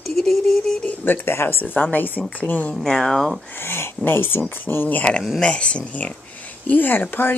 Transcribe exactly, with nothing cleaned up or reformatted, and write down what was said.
Look, the house is all nice and clean now. Nice and clean. You had a mess in here. You had a party.